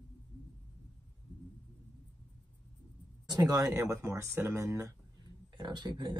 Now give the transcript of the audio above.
Just be going in with more cinnamon, and I'm just be putting